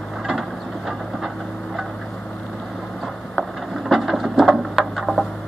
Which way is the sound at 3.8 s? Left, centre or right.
Centre.